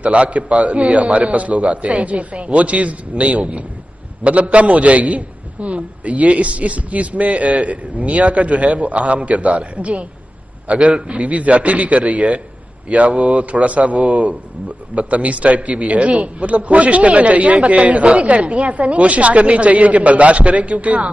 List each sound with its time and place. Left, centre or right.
0.0 s a man's voice: right